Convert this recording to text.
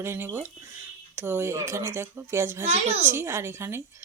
নেব। তো এখানে দেখো পেঁয়াজ ভাজি করছি, আর এখানে।